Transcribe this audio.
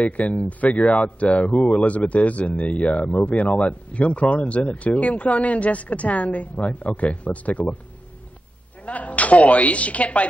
They can figure out who Elizabeth is in the movie and all that. Hume Cronyn's in it, too. Hume Cronyn and Jessica Tandy. Right? Okay, let's take a look. They're not toys. You can't buy